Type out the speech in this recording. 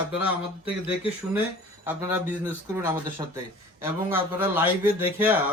আপনারা আমাদের থেকে দেখে শুনে আপনারা বিজনেস করবেন আমাদের সাথে, এবং আপনারা লাইভে দেখে।